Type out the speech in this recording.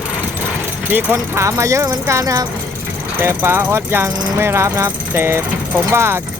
มีคนถามมาเยอะเหมือนกันนะครับ แต่ป๋าออสยังไม่รับนะครับ แต่ผมว่า